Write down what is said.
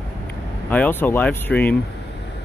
I also live stream.